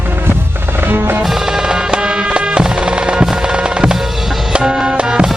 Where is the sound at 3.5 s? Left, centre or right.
Centre.